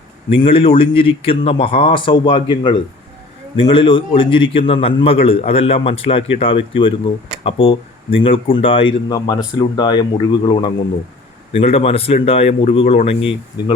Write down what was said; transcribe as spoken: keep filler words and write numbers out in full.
നിങ്ങളിൽ ഒളിഞ്ഞിരിക്കുന്ന മഹാസൗഭാഗ്യങ്ങൾ, നിങ്ങളിൽ ഒളിഞ്ഞിരിക്കുന്ന നന്മകൾ, അതെല്ലാം മനസ്സിലാക്കിയിട്ട് ആ വ്യക്തി വരുന്നു. അപ്പോൾ നിങ്ങൾക്കുണ്ടായിരുന്ന മനസ്സിലുണ്ടായ മുറിവുകൾ ഉണങ്ങുന്നു. നിങ്ങളുടെ മനസ്സിലുണ്ടായ മുറിവുകൾ ഉണങ്ങി നിങ്ങൾ.